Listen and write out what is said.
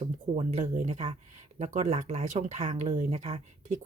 มควรเลยนะคะ แล้วก็หลากหลายช่องทางเลยนะคะที่